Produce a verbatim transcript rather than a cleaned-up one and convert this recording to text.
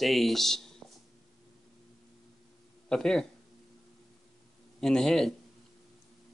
Stays up here in the head.